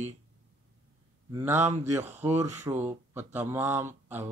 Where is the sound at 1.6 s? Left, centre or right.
Centre.